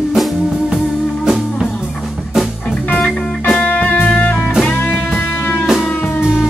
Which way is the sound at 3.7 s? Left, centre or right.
Left.